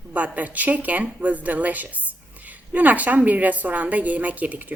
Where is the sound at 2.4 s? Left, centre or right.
Right.